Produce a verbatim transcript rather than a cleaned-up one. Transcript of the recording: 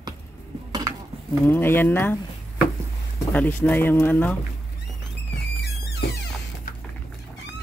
Mm, ayan na. Alis na yung ano.